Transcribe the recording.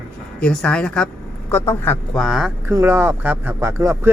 เอียงซ้ายนะครับ ก็ต้องหักขวาครึ่งรอบครับหักขวาครึ่งรอบเพื่อ